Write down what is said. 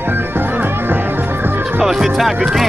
What you call it? Good time, good game.